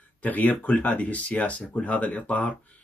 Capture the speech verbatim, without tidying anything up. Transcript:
تغيير كل هذه السياسة، كل هذا الإطار.